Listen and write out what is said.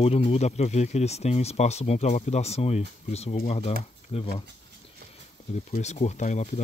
Olho nu dá pra ver que eles têm um espaço bom pra lapidação aí. Por isso eu vou guardar e levar. Pra depois cortar e lapidar.